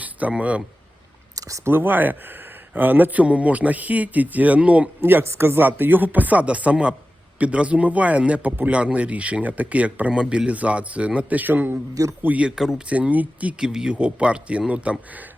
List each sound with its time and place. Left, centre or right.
0.0 s a sound: right
0.3 s a man's voice: right
1.6 s a man's voice: right
5.0 s speech: right
5.6 s a man's voice: right
11.3 s speech: right
12.5 s speech: centre
12.9 s a man's voice: right
13.6 s a man's voice: centre; by 15.2 s right